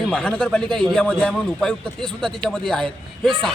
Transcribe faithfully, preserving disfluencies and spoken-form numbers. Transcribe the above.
महानगरपालिका एरियामध्ये आहे म्हणून उपायुक्त ते सुद्धा त्याच्यामध्ये आहेत. हे सहा.